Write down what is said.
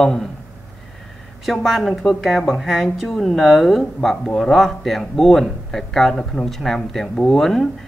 ខ្ញុំបាទនឹងធ្វើការបង្ហាញជូននៅបាទបុរសទាំង4ដែលកើតនៅក្នុងឆ្នាំទាំង4។